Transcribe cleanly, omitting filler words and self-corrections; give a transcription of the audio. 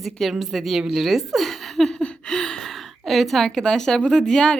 Yüzüklerimiz de diyebiliriz. Evet arkadaşlar, bu da diğer.